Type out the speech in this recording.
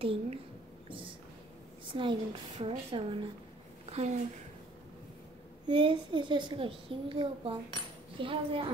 Thing. It's not even fur, so I wanna kind of. This is just like a huge little bump. She has it.